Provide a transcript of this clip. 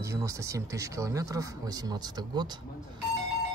97 тысяч километров, 18 год.